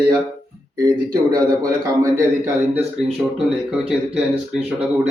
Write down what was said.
ചെയ്യുക, എഴുതിയിട്ട് വിടുക. അതേപോലെ കമൻറ്റ് ചെയ്തിട്ട് അതിന്റെ സ്ക്രീൻഷോട്ടും ലൈക്കൊക്കെ ചെയ്തിട്ട് അതിന്റെ സ്ക്രീൻഷോട്ടൊക്കെ വിടുക.